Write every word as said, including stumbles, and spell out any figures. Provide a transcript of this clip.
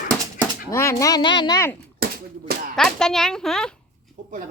นั่นนั่นนั่นนั่น กัดกันยังฮะ ปุ๊บไป